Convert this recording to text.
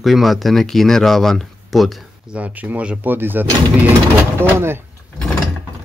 Ako imate neki neravan pod, znači može podizati 2,5 tone.